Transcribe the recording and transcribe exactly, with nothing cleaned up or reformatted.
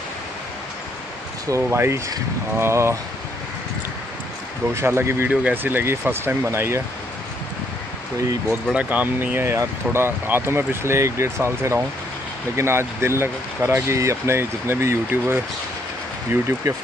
सो भाई गौशाला की वीडियो कैसी लगी? फर्स्ट टाइम बनाई है, कोई बहुत बड़ा काम नहीं है यार। थोड़ा आ तो मैं पिछले एक डेढ़ साल से रहा हूँ, लेकिन आज दिल लग करा कि अपने जितने भी यूट्यूबर यूट्यूब के।